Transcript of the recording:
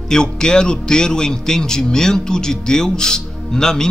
Eu quero ter o entendimento de Deus na minha